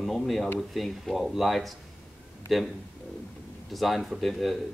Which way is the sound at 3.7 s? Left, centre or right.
Centre.